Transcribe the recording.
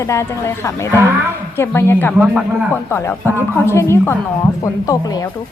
ยดายจังเลยค่ะ ไม่ได้เก็บบรรยากาศมาฝากทุกคนต่อแล้ว ตอนนี้พอแค่นี้ก่อนเนาะฝนตกแล้วทุก